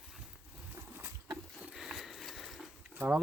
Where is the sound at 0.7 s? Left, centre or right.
Right.